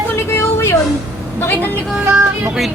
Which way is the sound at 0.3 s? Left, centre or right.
Left.